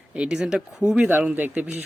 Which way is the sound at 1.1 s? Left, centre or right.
Right.